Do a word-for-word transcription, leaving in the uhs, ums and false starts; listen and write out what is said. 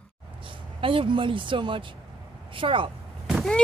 I love money so much. Shut up.